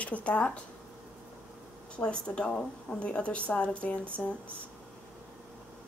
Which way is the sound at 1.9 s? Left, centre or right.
Centre.